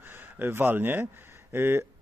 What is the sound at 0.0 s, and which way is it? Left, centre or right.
A man's voice, right.